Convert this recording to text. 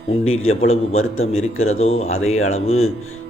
உன்னில் எவ்வளவு வருத்தம் இருக்கிறதோ அதே அளவு.